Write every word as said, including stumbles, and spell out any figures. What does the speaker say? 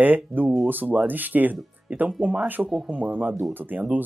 É do osso do lado esquerdo. Então, por mais que o corpo humano adulto tenha